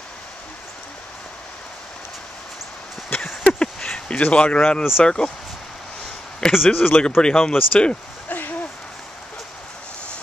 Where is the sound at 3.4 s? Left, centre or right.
Centre.